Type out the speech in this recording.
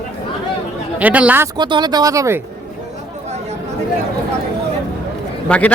এটা লাস্ট কত হলে দেওয়া যাবে? বাকিটা।